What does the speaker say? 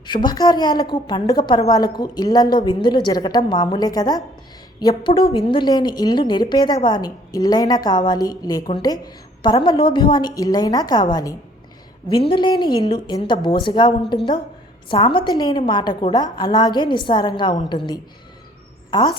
శుభకార్యాలకు, పండుగ పర్వాలకు ఇళ్లల్లో విందులు జరగటం మామూలే కదా. ఎప్పుడూ విందు లేని ఇల్లు నిరుపేదవాని ఇల్లైనా కావాలి, లేకుంటే పరమలోభివాని ఇల్లైనా కావాలి. విందులేని ఇల్లు ఎంత బోసిగా ఉంటుందో సామెత లేని మాట కూడా అలాగే నిస్సారంగా ఉంటుంది. ఆ.